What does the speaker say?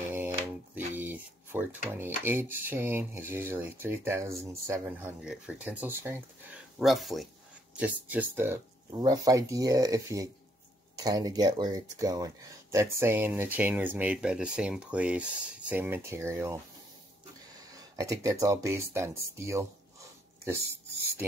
And the 420H chain is usually 3,700 for tensile strength, roughly. Just a rough idea if you kind of get where it's going. That's saying the chain was made by the same place, same material. I think that's all based on steel. Just